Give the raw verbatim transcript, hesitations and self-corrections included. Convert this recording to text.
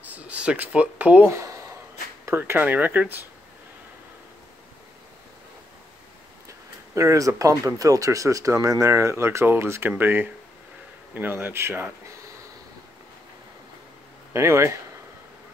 Six foot pool, per County Records. There is a pump and filter system in there. It looks old as can be. You know that shot. Anyway.